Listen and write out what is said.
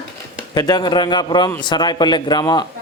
పెద్ద రంగాపురం సరాయిపల్లె గ్రామ.